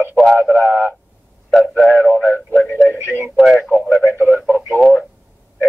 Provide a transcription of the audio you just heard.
Squadra da zero nel 2005 con l'evento del Pro Tour.